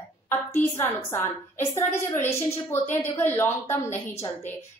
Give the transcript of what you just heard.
अब तीसरा नुकसान, इस तरह के जो रिलेशनशिप होते हैं देखो लॉन्ग टर्म नहीं चलते।